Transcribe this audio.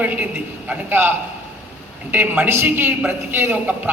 పెట్టింది. కనుక అంటే మనిషికి బ్రతికేది ఒక.